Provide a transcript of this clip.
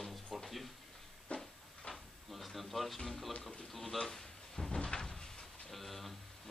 Sportiv. Noi să ne întoarcem încă la capitolul dat.